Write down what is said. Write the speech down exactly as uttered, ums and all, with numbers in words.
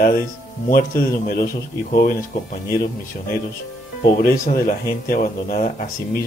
Muerte de numerosos y jóvenes compañeros misioneros, pobreza de la gente abandonada a sí misma.